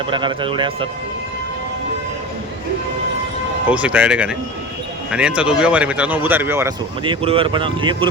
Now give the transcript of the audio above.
प्रकारच्या जोड्या असतात, पाहू शकता या ठिकाणी. आणि यांचा जो व्यवहार आहे मित्रांनो, उदार व्यवहार असतो, म्हणजे एक रुपयावर पण एक.